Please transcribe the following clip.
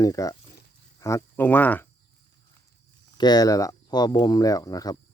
นี่ก็ หักลงมา แก่แล้วล่ะ พอบ่มแล้วนะครับ